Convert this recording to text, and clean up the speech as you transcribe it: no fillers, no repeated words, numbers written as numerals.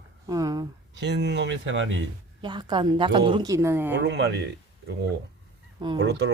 응. 흰 놈이 세 마리, 약간 누른기 있는 애. 얼룩말이 요거 얼룩덜룩.